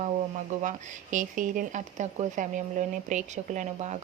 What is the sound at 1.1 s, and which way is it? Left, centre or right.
Speech, right.